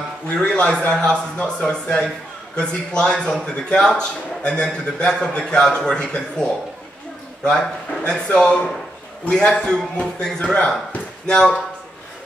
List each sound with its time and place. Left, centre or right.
0.3 s a man's voice: centre
7.4 s a man's voice: centre